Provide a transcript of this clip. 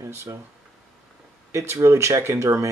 So it's really checking the